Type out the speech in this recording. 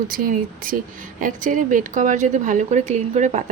গুছিয়ে নিচ্ছি। Actually bed cover যদি ভালো করে ক্লিন করে পাতা।